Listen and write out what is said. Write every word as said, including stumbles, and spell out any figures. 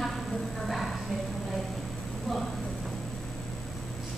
Have to whip her back to make her leg look the same.